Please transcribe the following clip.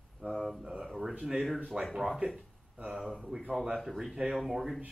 Originators like Rocket, we call that the retail mortgage.